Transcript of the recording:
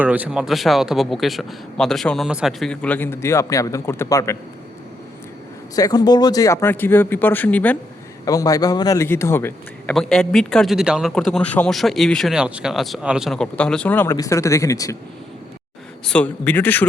রয়েছে, মাদ্রাসা অথবা মাদ্রাসা অন্যান্য সার্টিফিকেটগুলো কিন্তু দিয়ে আপনি আবেদন করতে পারবেন। সো এখন বলবো যে আপনারা কীভাবে প্রিপারেশন নেবেন এবং ভাইবা হবে না লিখিত হবে এবং অ্যাডমিট কার্ড যদি ডাউনলোড করতে কোনো সমস্যা হয়, এই বিষয় নিয়ে আলোচনা করবো। তাহলে চলুন আমরা বিস্তারিত দেখে নিচ্ছি। সো ভিডিওটি শুরু।